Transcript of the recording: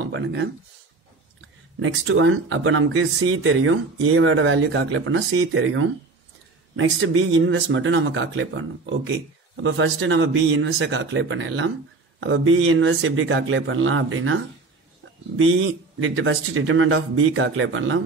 பண்ணுங்க. Next one, அப்போ நமக்கு சி தெரியும், ஏவோட வேல்யூ கால்குலேட் பண்ணால் சி தெரியும். Next B inverse மட்டும் நம்ம கால்குலேட் பண்ணணும். ஓகே, அப்போ ஃபர்ஸ்ட் நம்ம பி இன்வெர்ஸை கால்குலேட் பண்ணிடலாம். அப்போ பி இன்வெர்ஸ் எப்படி கால்குலேட் பண்ணலாம் அப்படின்னா, first determinant of B calculate பண்ணலாம்.